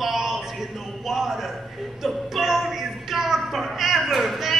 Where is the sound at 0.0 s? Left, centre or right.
Centre.